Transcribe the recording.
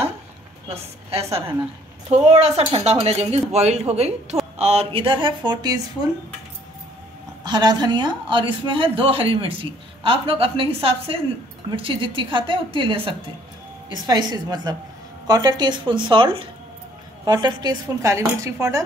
बस ऐसा रहना है। थोड़ा सा ठंडा होने दूंगी। बॉइल्ड हो गई। और इधर है 4 टीस्पून हरा धनिया और इसमें है 2 हरी मिर्ची। आप लोग अपने हिसाब से मिर्ची जितनी खाते हैं उतनी ले सकते हैं, स्पाइसेस मतलब। 1/4 teaspoon salt, 1/4 teaspoon काली मिर्ची पाउडर।